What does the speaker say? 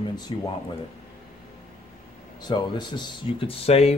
You want with it. So this is, you could save.